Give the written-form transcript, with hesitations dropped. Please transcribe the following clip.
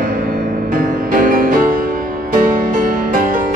(no speech)